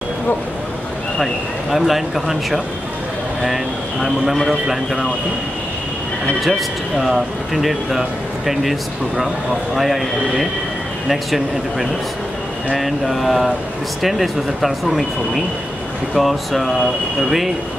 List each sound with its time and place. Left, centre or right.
1.2 s a man's voice: centre
7.0 s speech: centre